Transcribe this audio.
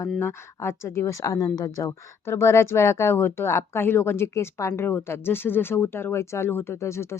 आजचा दिवस आनंदात जावो. तर बऱ्याच वेळा काय होतं, काही लोकांचे केस पांढरे होतात. जसं जसं उतार वय चालू होतं तसं तसं.